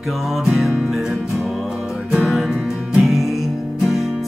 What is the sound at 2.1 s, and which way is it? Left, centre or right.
Music, centre.